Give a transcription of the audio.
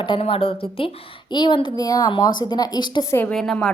ಪಠನೆ ಮಾಡೋದಿರ್ತೈತಿ. ಈ ಒಂದು ದಿನ ಅಮಾವಾಸ್ಯೆ ದಿನ ಇಷ್ಟು ಸೇವೆಯನ್ನು.